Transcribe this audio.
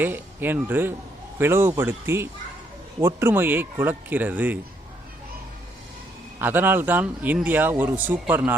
என்று பிளவுபடுத்தி ஒற்றுமையை குலைக்கிறது. அதனால்தான் இந்தியா ஒரு சூப்பர் நாடு.